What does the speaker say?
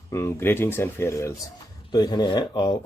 Greetings and farewells. তো এখানে।